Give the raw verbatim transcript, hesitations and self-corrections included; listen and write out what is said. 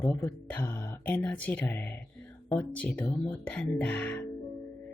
로부터 에너지를 얻지도 못한다.